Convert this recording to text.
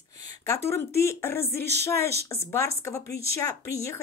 Которым ты разрешаешь с барского плеча приехать.